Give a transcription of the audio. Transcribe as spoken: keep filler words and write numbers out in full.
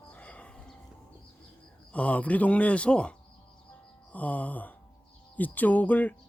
아, 우리 동네에서 아, 이쪽을.